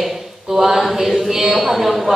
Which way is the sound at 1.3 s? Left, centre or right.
Centre.